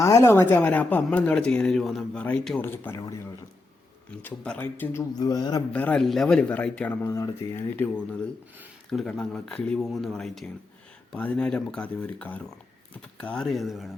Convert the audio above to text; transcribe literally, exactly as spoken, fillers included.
Hello മച്ചാമാരെ, അപ്പോൾ നമ്മളിന്നിവിടെ ചെയ്യാനായിട്ട് പോകുന്ന വെറൈറ്റി കുറച്ച് പരിപാടികളാണ്. വെറൈറ്റി വേറെ വേറെ ലെവൽ വെറൈറ്റിയാണ് നമ്മളിന്നിവിടെ ചെയ്യാനായിട്ട് പോകുന്നത്. നിങ്ങൾ കണ്ടാൽ നിങ്ങളെ കിളി പോകുന്ന വെറൈറ്റിയാണ്. അപ്പോൾ അതിനായിട്ട് നമുക്ക് ആദ്യം ഒരു കാറ് വേണം. അപ്പോൾ കാറ് ഏത് വേണം?